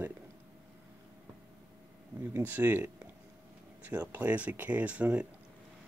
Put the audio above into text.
You can see it. It's got a plastic cast in it.